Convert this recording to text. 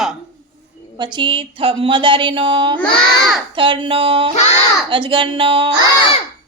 પછી મદારીનો, થડનો, અજગરનો.